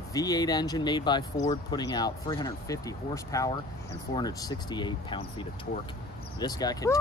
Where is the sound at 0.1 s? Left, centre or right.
Centre.